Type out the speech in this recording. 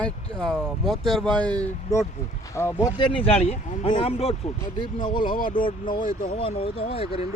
72 by 1.5 ફૂટ. 72ની જાળી અને આમ 1.5 ફૂટ. ડીપનો ઓલ 1.25 નો હોય તો હવાનો હોય તો હવાય કરીને.